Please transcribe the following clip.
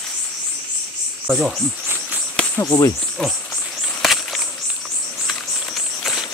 Ajo. Na ko bai. Oh.